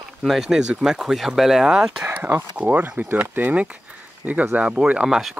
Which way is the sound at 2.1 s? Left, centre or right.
Right.